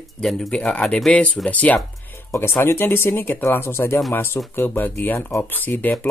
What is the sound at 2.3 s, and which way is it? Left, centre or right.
Speech, left.